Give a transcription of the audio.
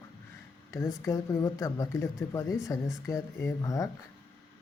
Ten স্কোয়ারের পরিবর্তে আমরা কি লিখতে পারি? সাইন স্কোয়ার এ ভাগ।